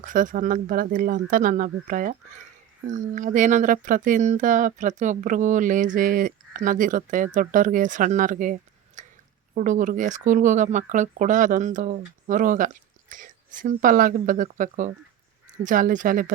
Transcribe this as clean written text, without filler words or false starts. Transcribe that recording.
Success ಅನ್ನೋದು ಬರೋದಿಲ್ಲ ಅಂತ ನನ್ನ ಅಭಿಪ್ರಾಯ. ಅದೇನಂದರೆ ಪ್ರತಿಯೊಬ್ರಿಗೂ ಲೇಜಿ ಅನ್ನೋದಿರುತ್ತೆ, ದೊಡ್ಡೋರಿಗೆ, ಸಣ್ಣೋರಿಗೆ, ಹುಡುಗರ್ಗೆ, ಸ್ಕೂಲ್ಗೆ ಹೋಗೋ ಮಕ್ಳಿಗೆ ಕೂಡ ಅದೊಂದು ರೋಗ. ಸಿಂಪಲ್ಲಾಗಿ ಬದುಕಬೇಕು, ಜಾಲಿ ಜಾಲಿ.